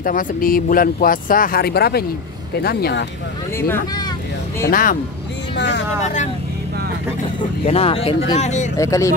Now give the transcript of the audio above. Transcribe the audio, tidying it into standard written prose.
Kita masuk di bulan puasa hari berapa ini? Keenamnya lah. Lima. Keenam. Lima. Kelima.